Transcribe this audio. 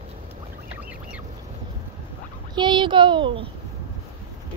Here you go.